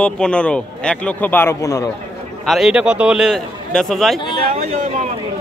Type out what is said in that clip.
15, 1,12,15। আর এইটা কত হলে বেচা যায়?